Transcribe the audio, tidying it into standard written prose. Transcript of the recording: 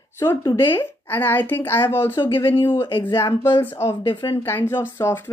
So today, and I think I have also given you examples of different kinds of software.